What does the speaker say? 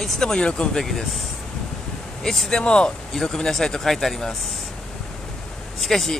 いつでも喜ぶべきです。いつでも喜びなさいと書いてあります。しかし、